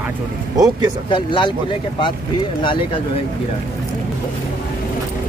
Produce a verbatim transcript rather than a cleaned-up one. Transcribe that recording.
Okay sir. Sir, लाल किले के पास भी नाले का जो है गिरा है।